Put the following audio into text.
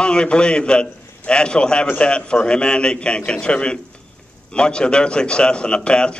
Strongly believe that Asheville Habitat for Humanity can contribute much of their success in the past.